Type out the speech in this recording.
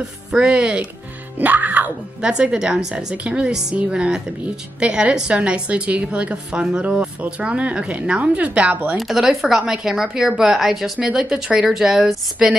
Frig. No! That's like the downside is I can't really see when I'm at the beach. They edit so nicely too. You can put like a fun little filter on it. Okay, now I'm just babbling. I literally forgot my camera up here, but I just made like the Trader Joe's spinach.